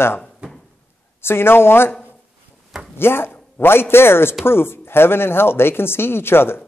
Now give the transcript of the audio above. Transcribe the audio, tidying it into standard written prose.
Them. So you know what? Yeah, right there is proof heaven and hell, they can see each other.